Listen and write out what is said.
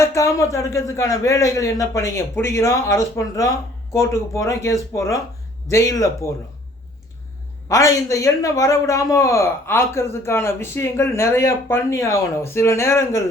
நடக்காமல் தடுக்கிறதுக்கான வேலைகள் என்ன பண்ணீங்க? பிடிக்கிறோம், அரெஸ்ட் பண்ணுறோம், கோர்ட்டுக்கு போகிறோம், கேஸ் போடுறோம், ஜெயிலில் போடுறோம். ஆனால் இந்த எண்ணெய் வரவிடாமல் ஆக்கிறதுக்கான விஷயங்கள் நிறையா பண்ணி ஆகணும். சில நேரங்களில்.